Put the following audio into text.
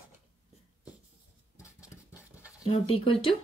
Not equal to.